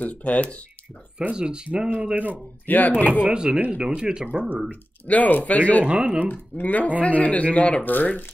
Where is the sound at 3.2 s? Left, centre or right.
Centre.